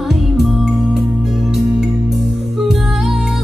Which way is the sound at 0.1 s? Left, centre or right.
Centre.